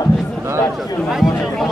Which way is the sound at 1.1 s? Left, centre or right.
Centre.